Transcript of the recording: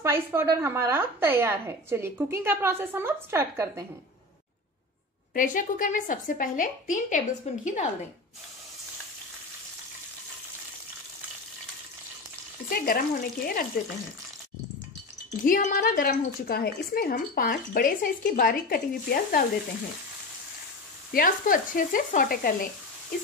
Spice powder हमारा तैयार है। चलिए कुकिंग का प्रोसेस हम अब स्टार्ट करते हैं। प्रेशर कुकर में सबसे पहले 3 टेबलस्पून घी डाल दें। इसे गर्म होने के लिए रख देते हैं। घी हमारा गर्म हो चुका है। इसमें हम 5 बड़े साइज की बारीक कटी हुई प्याज डाल देते हैं। प्याज को अच्छे से सौटे कर लें।